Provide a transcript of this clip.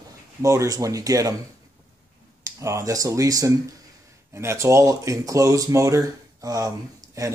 Motors when you get them. That's a Leeson, and that's all enclosed motor. And